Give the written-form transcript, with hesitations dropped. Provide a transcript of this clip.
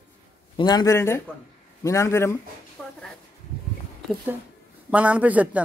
మీ నాన్న పేరేంటి? మీ నాన్న పేరమ్మా? చెప్తా. మా నాన్న పేరు చెప్తాను.